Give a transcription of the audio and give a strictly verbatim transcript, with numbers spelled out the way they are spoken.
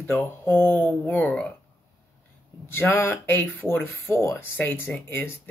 The whole world. John eight forty-four, Satan is